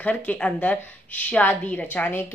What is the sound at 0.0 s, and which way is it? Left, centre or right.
A woman's voice, left.